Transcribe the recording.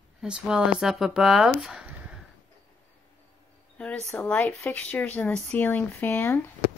as well as up above. Notice the light fixtures and the ceiling fan.